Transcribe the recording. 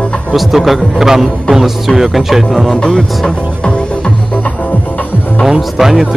После того, как экран полностью и окончательно надуется, он встанет.